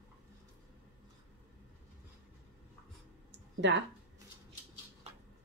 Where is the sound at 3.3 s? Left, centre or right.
Right.